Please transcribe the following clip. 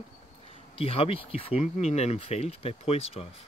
Die habe ich gefunden in einem Feld bei Poysdorf.